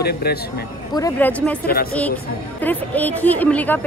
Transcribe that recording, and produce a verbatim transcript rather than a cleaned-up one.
पूरे ब्रज में, पूरे ब्रज में सिर्फ एक सिर्फ एक ही इमली का।